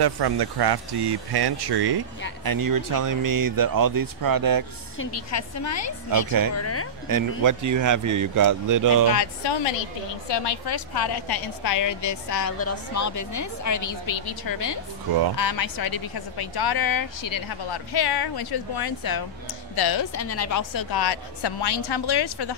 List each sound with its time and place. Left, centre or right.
0.0 s speech: right
4.9 s a woman's voice: left
7.1 s speech: right
9.2 s a woman's voice: left
20.2 s speech: left